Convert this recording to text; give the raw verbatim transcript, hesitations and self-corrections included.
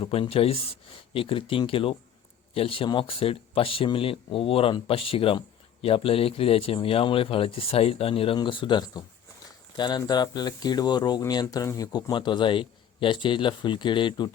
पंचेचाळीस एकरी तीन kilo, calcium oxide पाचशे मिली व बोरान पाचशे ग्राम हे आपल्याला एकरी द्यायचे. यामुळे फळाची साईज आणि रंग सुधारतो. त्यानंतर आपल्याला कीड व रोग नियंत्रण हे खूप महत्त्वाचं आहे. या स्टेजला फुलकिडे, तुट.